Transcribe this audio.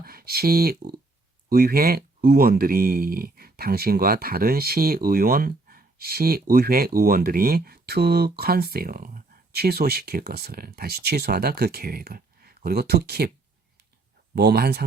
시의회 의원들이, 당신과 다른 시의회 의원들이 to cancel 취소시킬 것을, 다시 취소하다 그 계획을. 그리고 to keep 뭐한.